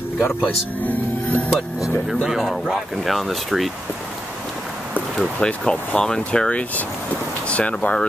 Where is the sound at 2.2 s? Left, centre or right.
Centre.